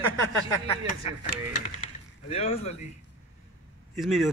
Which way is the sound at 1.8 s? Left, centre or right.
Centre.